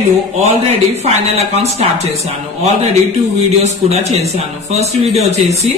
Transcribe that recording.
నేను already final account start చేశాను. Already 2 videos కూడా చేశాను. ఫస్ట్ వీడియో వచ్చేసి